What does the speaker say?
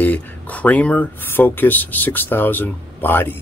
A Kramer Focus 6000 body.